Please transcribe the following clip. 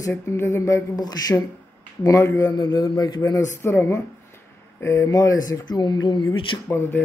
Ettim dedim belki bu kışın buna güvendim dedim belki beni ısıtır ama maalesef ki umduğum gibi çıkmadı.